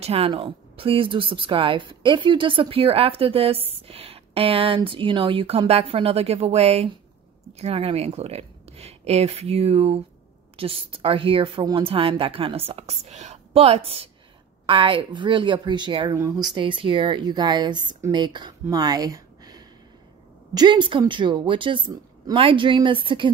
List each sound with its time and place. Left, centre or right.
0.0 s speech: right